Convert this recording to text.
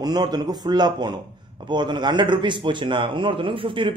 இன்னொருத்தனுக்கு ஃபுல்லாக போகணும். அப்போ ஒருத்தனுக்கு 100 ருபீஸ் போச்சுன்னா இன்னொருத்தனுக்கு 50.